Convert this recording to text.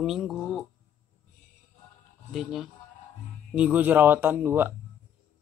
Minggu adanya. Ini gue jerawatan dua.